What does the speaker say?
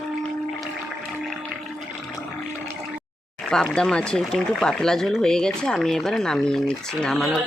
পাবদা মাছের কিন্তু পাতলা ঝোল হয়ে গেছে, আমি এবারে নামিয়ে নিচ্ছি। নামানোর